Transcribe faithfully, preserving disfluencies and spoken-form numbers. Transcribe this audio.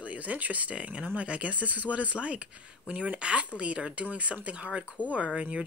It was interesting. And I'm like, I guess this is what it's like when you're an athlete or doing something hardcore and you're